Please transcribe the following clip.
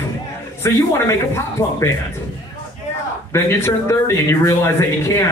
So you want to make a pop punk band. Then you turn 30 and you realize that you can't.